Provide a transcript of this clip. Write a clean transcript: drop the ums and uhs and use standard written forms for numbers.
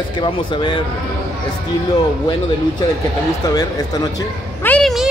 Es que vamos a ver estilo bueno de lucha del que te gusta ver esta noche. Madre mía.